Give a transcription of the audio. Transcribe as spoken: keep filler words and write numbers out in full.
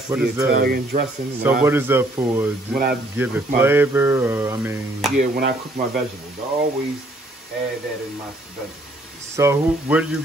What is that? Italian dressing. I, So what is that for? When I give it flavor, or I mean? Yeah, when I cook my vegetables, I always add that in my vegetables. So who? Where do you?